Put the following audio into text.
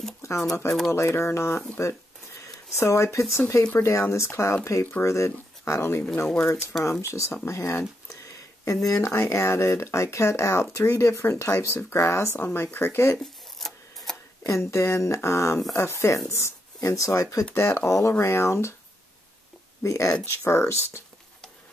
I don't know if I will later or not, but so I put some paper down, this cloud paper that I don't even know where it's from, it's just something I had. And then I cut out 3 different types of grass on my Cricut, and then a fence. And so I put that all around the edge first.